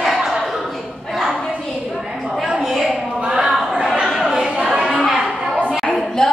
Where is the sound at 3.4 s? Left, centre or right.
Centre.